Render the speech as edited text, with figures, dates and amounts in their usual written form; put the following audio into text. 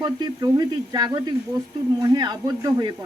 প্রভৃতি জাগতিক বস্তুর মোহে আবদ্ধ হয়ে পড়ে।